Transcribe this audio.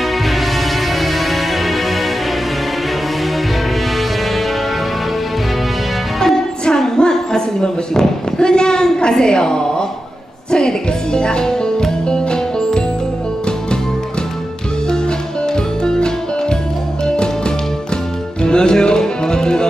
창환 가수님을 모시고 그냥 가세요. 청해 듣겠습니다. 안녕하세요. 반갑습니다.